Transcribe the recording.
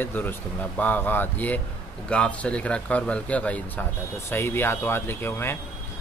दुरुस्त उमला। बागात ये गाफ से लिख रखा है और बल्कि गईन से आता है, तो सही भी हाथों हाथ लिखे हुए हैं।